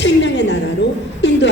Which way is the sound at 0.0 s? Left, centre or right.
Left.